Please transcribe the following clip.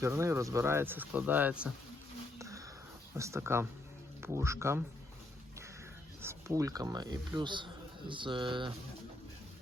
Розбирається, складається. Ось така пушка з пульками і плюс з.